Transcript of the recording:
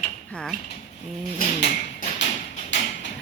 ค่ะนี่